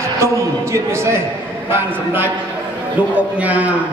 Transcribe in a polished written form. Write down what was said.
ទុំជាពិសេសបានសម្ដេចលោកអុកញ៉ា។